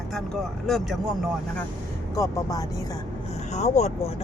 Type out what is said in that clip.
ท่านก็เริ่มจะง่วงนอนนะคะ ก็ประมาณนี้ค่ะหาวอดวอด。